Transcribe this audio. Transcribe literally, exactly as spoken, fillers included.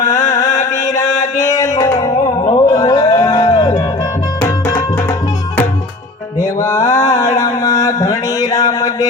બિરાજેનો દેવાળામાં ધણી રામદેવ.